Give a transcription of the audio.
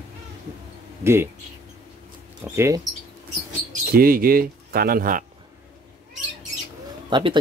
G. Oke. Kiri G, kanan H. Tapi